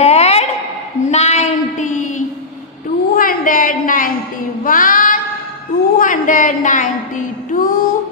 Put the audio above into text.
290, 291, 292.